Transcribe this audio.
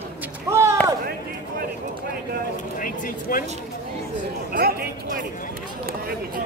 19-20, good play, guys. 19-20? 19-20.